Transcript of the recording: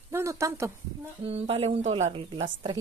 No, no tanto. No. Vale $1 las tres.